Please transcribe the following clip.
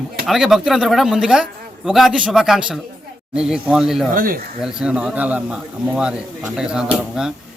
అలాగే భక్తులందరూ కూడా ముందుగా ఉగాది శుభాకాంక్షలు. నిజ కాలనీలో వెలిసిన నూకాలమ్మ అమ్మవారి పండగ సందర్భంగా.